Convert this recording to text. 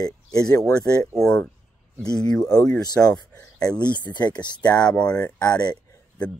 Is it worth it, or do you owe yourself at least to take a stab at it the